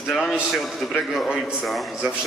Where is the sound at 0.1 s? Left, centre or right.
Centre.